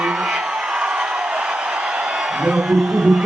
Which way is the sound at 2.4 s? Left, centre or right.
Centre.